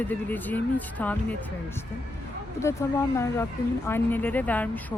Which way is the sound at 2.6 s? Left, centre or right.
Centre.